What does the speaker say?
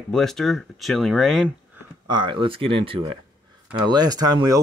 Blister, Chilling Reign. Alright, let's get into it. Now, last time we